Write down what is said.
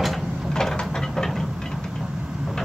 (no speech)